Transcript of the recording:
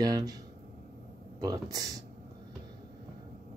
Again, but.